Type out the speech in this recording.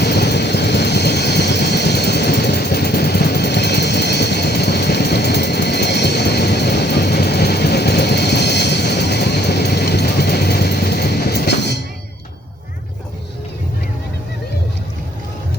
(no speech)